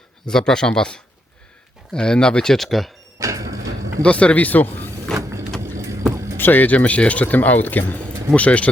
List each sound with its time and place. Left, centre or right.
0.3 s speech: centre
3.2 s a sound: right
4.0 s speech: centre
5.7 s vehicle: right
6.3 s speech: left